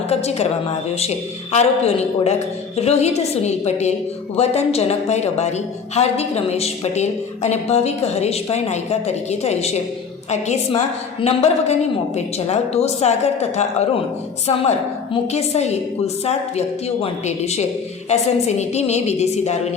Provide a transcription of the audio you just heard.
કબજે કરવામાં આવ્યો છે. આરોપીઓની ઓળખ રોહિત સુનિલ પટેલ, વતન જનકભાઈ રબારી, હાર્દિક રમેશ પટેલ અને ભાવિક હરેશભાઈ નાયકા તરીકે થઈ છે. આ કેસમાં નંબર વગરની મોપેડ ચલાવતો સાગર તથા અરુણ, સમર, મુકેશ સહિત કુલ સાત વ્યક્તિઓ વોન્ટેડ છે. એસએમસીની ટીમે વિદેશી દારૂની